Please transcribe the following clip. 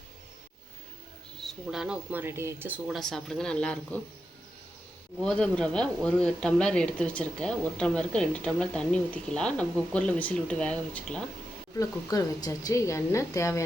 சூடான உப்புமா ரெடி ஆயிடுச்சு. சூடாக சாப்பிடுங்க, நல்லாயிருக்கும். கோதுமை ரவை ஒரு டம்ளர் எடுத்து வச்சுருக்கேன். ஒரு டம்ளருக்கு 2 டம்ளர் தண்ணி ஊற்றிக்கலாம். நம்ம குக்கரில் விசில் விட்டு வேக வச்சுக்கலாம். அடுப்பில் குக்கர் வச்சாச்சு. எண்ணெய் தேவையான.